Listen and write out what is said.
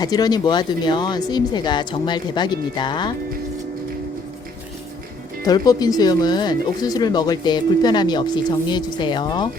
가지런히 모아두면 쓰임새가 정말 대박입니다. 덜 뽑힌 수염은 옥수수를 먹을 때 불편함이 없이 정리해주세요.